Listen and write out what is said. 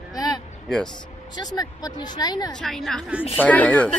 Yes. شو اسمك؟ قلت لي China. China. China, yes.